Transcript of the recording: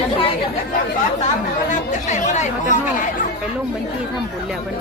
เขาจะเฮาไปลงบัญชีทำบุญแล้วเพิ่น